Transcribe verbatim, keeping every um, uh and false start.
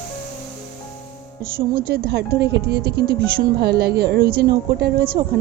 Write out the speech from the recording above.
সমুদ্রের ধার ধরে হেঁটে যেতে কিন্তু ভীষণ ভালো লাগে। আর ওই যে নৌকোটা রয়েছে ওখানে।